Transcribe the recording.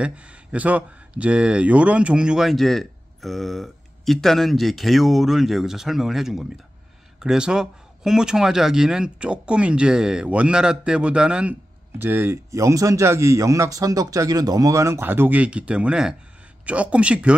그래서 이제 요런 종류가 이제 있다는 이제 개요를 이제 여기서 설명을 해준 겁니다. 그래서 홍무청화자기는 조금 이제 원나라 때보다는 이제 영선자기, 영락선덕자기로 넘어가는 과도기에 있기 때문에 조금씩.